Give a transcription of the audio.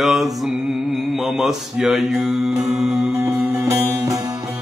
Lazım Amasya'yı.